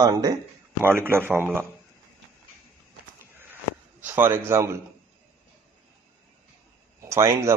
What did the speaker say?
And molecular formula. For example, find the